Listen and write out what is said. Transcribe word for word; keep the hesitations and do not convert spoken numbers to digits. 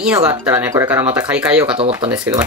いいのがあったらね、これからまた買い替えようかと思ったんですけど、まあ、